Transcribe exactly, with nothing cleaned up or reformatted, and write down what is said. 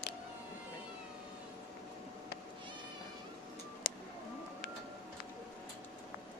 (no speech)